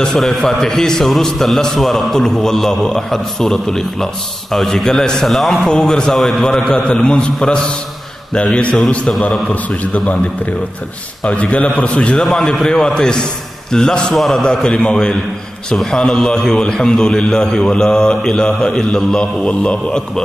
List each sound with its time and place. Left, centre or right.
0.2 s a man's voice: centre
5.7 s a man's voice: centre
12.2 s a man's voice: centre